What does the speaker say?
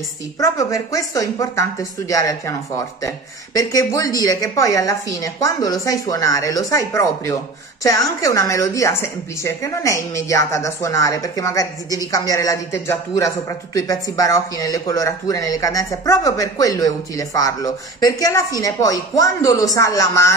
Proprio per questo è importante studiare al pianoforte, perché vuol dire che poi alla fine, quando lo sai suonare, lo sai proprio. C'è anche una melodia semplice che non è immediata da suonare, perché magari ti devi cambiare la diteggiatura, soprattutto i pezzi barocchi, nelle colorature, nelle cadenze. Proprio per quello è utile farlo, perché alla fine poi quando lo sa la mano